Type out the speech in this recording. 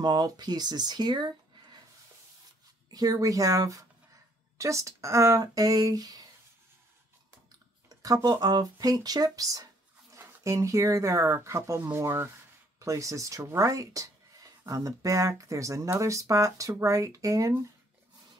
Small pieces here. Here we have just a couple of paint chips. In here there are a couple more places to write. On the back there's another spot to write in.